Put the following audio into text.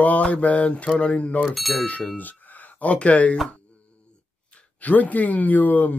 Subscribe and turn on your notifications. Okay, drinking your